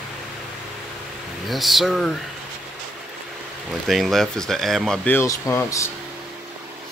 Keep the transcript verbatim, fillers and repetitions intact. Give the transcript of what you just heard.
Yes, sir. Only thing left is to add my bilge pumps.